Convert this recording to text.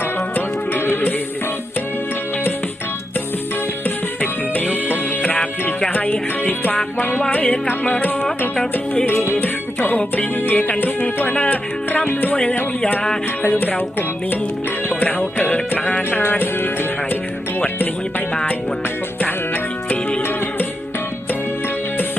ที 10 นิ้วก้มกราบที่ใจที่ฝากหวังไว้กับมาร้องตะรีโชคดีกันทุกตัวหน้าร่ำรวยแล้วอย่าลืมเรากลุ่มนี้พวกเราเกิดมาหน้าที่คือให้งวดนี้ bye bye งวดใหม่พบกันอีกที